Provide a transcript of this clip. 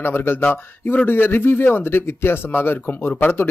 அவர்கள் தான். இவருடைய ரிவ்யூவே வந்துட்டு வித்தியாசமாக இருக்கும். ஒரு படத்துடைய